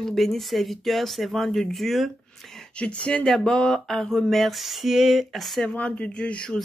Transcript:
Vous bénisse, serviteurs, servants de Dieu. Je tiens d'abord à remercier la servante de Dieu.